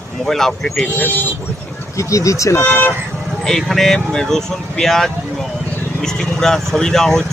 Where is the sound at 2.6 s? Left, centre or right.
Left.